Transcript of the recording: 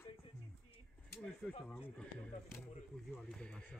Bun, și ăștia la muncă acum, cu ziua liberă așa.